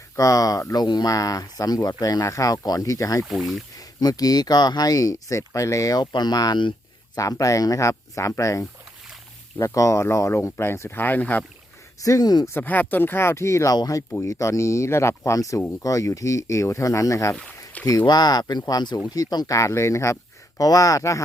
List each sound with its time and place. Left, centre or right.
0.2 s speech: left
0.7 s speech: left
3.2 s speech: centre
3.8 s speech: left
6.0 s speech: left
7.2 s speech: left
12.0 s speech: left
12.5 s speech: left
18.0 s speech: left
19.5 s speech: left